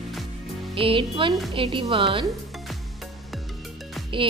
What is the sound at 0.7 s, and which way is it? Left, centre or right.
A woman's voice, centre.